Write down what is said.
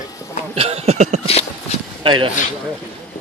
Hey.